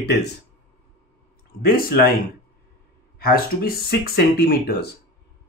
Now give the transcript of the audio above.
It is. This line has to be 6 centimeters.